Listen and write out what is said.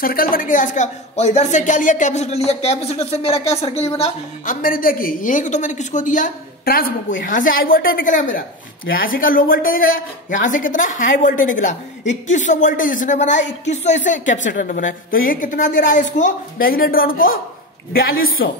Circle बन गया इसका। और इधर से क्या लिया, कैपेसिटर लिया, कैपेसिटर से मेरा क्या सर्कल बना। अब मैंने देखिए ये तो मैंने किसको दिया, ट्रांसफार्मर को। यहाँ से हाई वोल्टेज निकला मेरा, यहाँ से क्या लो वोल्टेज गया, यहाँ से कितना हाई वोल्टेज निकला। 2100 वोल्टेज इसने बनाया, 2100 इसे कैपेसिटर ने बनाया। तो ये कितना दे रहा है इसको, मैग्नेट्रॉन को 4200।